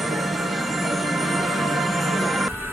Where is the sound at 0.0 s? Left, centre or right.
Centre.